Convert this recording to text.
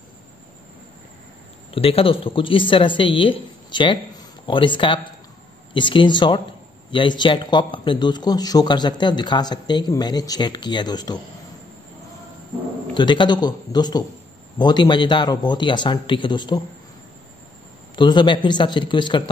तो देखा दोस्तों, कुछ इस तरह से ये चैट और इसका आप स्क्रीनशॉट या इस चैट को आप अपने दोस्त को शो कर सकते हैं और दिखा सकते हैं कि मैंने चैट किया है दोस्तों। तो देखा देखो दोस्तों, बहुत ही मज़ेदार और बहुत ही आसान ट्रिक है दोस्तों। तो दोस्तों मैं फिर से आपसे रिक्वेस्ट करता